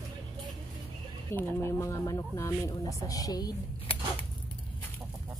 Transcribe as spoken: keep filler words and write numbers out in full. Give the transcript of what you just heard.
Tingnan mo yung mga manok namin o nasa shade.